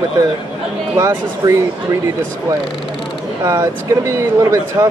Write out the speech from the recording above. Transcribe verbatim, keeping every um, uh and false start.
With the glasses-free three D display. Uh, it's gonna be a little bit tough.